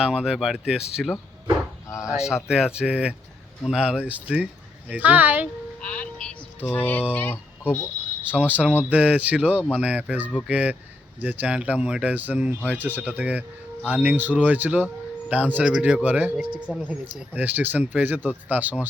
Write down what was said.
আমাদের বাড়িতে এসেছিল, আর সাথে আছে ওনার স্ত্রী, এই যে। তো খুব সমস্যার মধ্যে ছিল, মানে ফেসবুকে যে চ্যানেলটা মনিটাইজেশন হয়েছে সেটা থেকে আর্নিং শুরু হয়েছিল, ডান্সের ভিডিও করে, রেস্ট্রিকশন লেগেছে, রেস্ট্রিকশন পেয়েছে। তো তার সমস্যা।